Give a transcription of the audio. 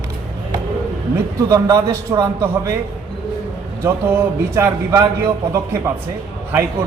মৃত্যুদণ্ডাদেশ চূড়ান্ত হবে। যত বিচার বিভাগীয় পদক্ষেপ আছে, হাইকোর্ট।